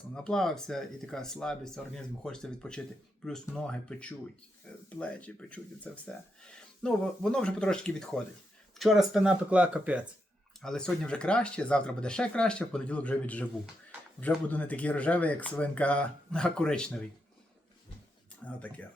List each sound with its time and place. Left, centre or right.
0.2 s speech: centre
18.4 s speech: centre